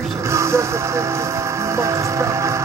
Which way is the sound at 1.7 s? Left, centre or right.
Right.